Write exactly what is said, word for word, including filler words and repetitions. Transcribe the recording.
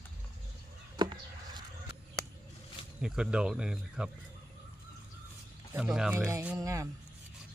นี่ก็ดอกหนึ่งนะครับ งามๆเลย ใหญ่ๆงามๆ